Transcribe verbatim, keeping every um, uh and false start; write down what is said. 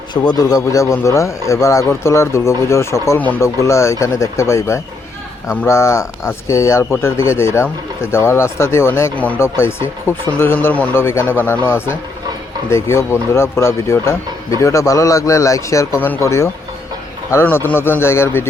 শুভ দুর্গাপূজা বন্ধুরা। এবার আগরতলার দুর্গাপুজোর সকল মণ্ডপগুলা এখানে দেখতে পাইবা। আমরা আজকে এয়ারপোর্টের দিকে যাইরাম, তো যাওয়ার রাস্তাতে অনেক মণ্ডপ পাইছি, খুব সুন্দর সুন্দর মণ্ডপ এখানে বানানো আছে। দেখিও বন্ধুরা পুরা ভিডিওটা। ভিডিওটা ভালো লাগলে like, share, comment করিও। আরও নতুন নতুন জায়গার ভিডিও।